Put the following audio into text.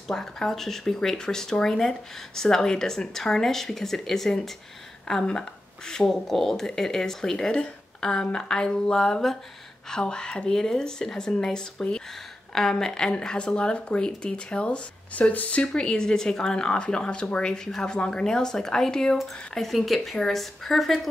Black pouch, which would be great for storing it so that way it doesn't tarnish because it isn't full gold, it is plated. I love how heavy it is. It has a nice weight and it has a lot of great details. So it's super easy to take on and off. You don't have to worry if you have longer nails like I do. I think it pairs perfectly.